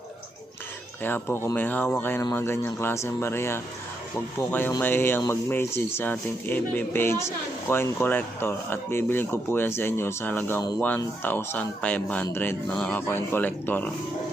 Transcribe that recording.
Kaya po kung may hawak kayo ng mga ganyang klaseng barya, huwag po kayong mahihiyang mag-message sa ating FB page, Coin Collector, at bibili ko po yan sa inyo sa halagang 1,500, mga ka-coin collector.